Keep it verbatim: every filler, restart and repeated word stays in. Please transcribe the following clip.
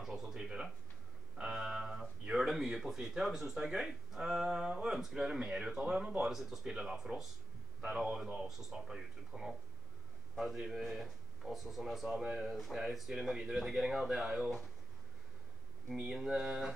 Også tidligere. Eh, gjør det mye på fritida, vi syns det er gøy, eh, og ønsker å gjøre mer ut av det enn å bare sitte og spille hver for oss. Derav har vi da også starta YouTube-kanal. Her driver vi også, som jeg sa, med Jeg styrer med videoredigeringa. Det er jo min eh,